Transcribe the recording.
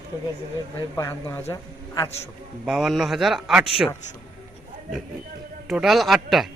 ভাই 52,800। 52,800। 800। টোটাল আটটা।